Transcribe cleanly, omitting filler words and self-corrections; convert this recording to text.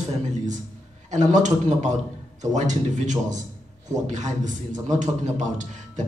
Families, and I'm not talking about the white individuals who are behind the scenes. I'm not talking about the